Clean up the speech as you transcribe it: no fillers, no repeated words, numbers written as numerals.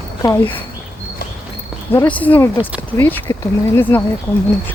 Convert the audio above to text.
Кайф. Зараз я знову без петлички, тому я не знаю, як вам мене.